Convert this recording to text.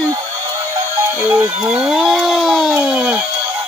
Oho.